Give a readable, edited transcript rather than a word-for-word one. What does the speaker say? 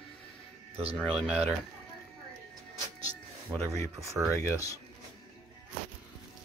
Doesn't really matter. It's whatever you prefer, I guess.